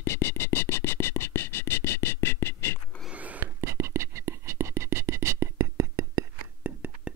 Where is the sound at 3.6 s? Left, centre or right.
Right.